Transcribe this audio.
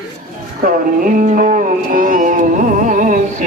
కన్ను మూసి.